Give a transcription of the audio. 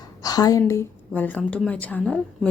Hi అండి, welcome to my channel.